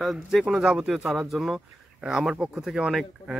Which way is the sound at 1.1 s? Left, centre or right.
Centre.